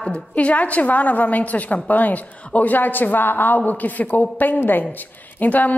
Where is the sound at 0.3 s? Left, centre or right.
Left.